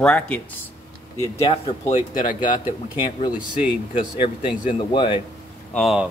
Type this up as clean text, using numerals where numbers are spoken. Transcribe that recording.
Brackets, the adapter plate that I got that we can't really see because everything's in the way.